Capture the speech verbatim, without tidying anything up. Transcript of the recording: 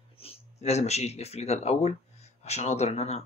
لازم اشيل القفل ده الأول عشان أقدر ان أنا.